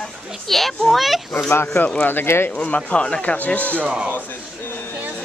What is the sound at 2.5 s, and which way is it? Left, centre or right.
Speech, left.